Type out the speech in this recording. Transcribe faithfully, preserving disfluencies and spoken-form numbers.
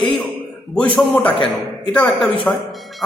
এই বৈষম্যটা কেন, এটাও একটা বিষয়।